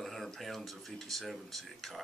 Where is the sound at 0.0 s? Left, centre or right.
Centre.